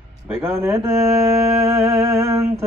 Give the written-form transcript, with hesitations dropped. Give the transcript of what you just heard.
בגן עדן.